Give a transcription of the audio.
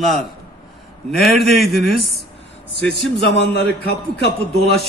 Neredeydiniz? Seçim zamanları kapı kapı dolaş.